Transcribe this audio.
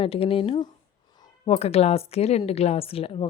నేను ఒక గ్లాస్కి 2 గ్లాసులు.